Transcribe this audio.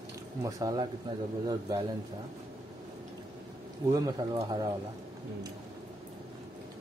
मसाला कितना ज़बरदस्त बैलेंस है, वह मसाला हरा वाला।